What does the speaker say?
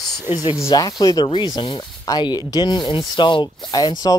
This is exactly the reason I didn't install, I installed